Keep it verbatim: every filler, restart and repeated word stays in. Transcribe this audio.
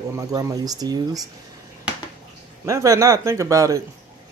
What my grandma used to use. Matter of fact, now I think about it,